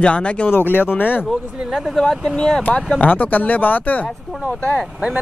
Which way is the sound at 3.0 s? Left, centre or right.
Left.